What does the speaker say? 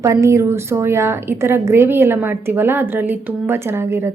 Paneer, soya ಈ ಥರ gravy ಎಲ್ಲ ಮಾಡ್ತೀವಲ್ಲ, ಅದರಲ್ಲಿ ತುಂಬ ಚೆನ್ನಾಗಿರುತ್ತೆ.